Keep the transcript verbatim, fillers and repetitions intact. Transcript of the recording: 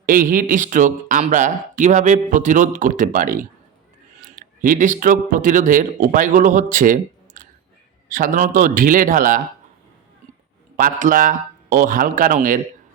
এই heat stroke আমরা কিভাবে প্রতিরোধ করতে পারি? হিট স্ট্রোক প্রতিরোধের উপায়গুলো হচ্ছে, সাধারণত ঢিলে ঢালা, পাতলা ও হালকা রঙের।